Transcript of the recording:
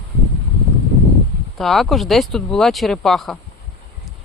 Також десь тут була черепаха.